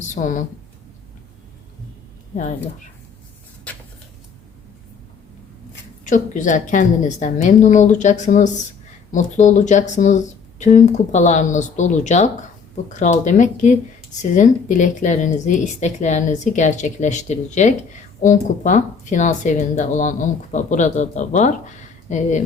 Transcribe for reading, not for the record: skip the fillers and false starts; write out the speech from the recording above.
Sonu. Yaylar. Çok güzel, kendinizden memnun olacaksınız. Mutlu olacaksınız. Tüm kupalarınız dolacak. Bu kral demek ki sizin dileklerinizi, isteklerinizi gerçekleştirecek. 10 kupa, finans evinde olan 10 kupa burada da var.